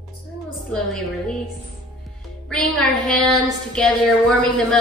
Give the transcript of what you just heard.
So we'll slowly release. Bring our hands together, warming them up.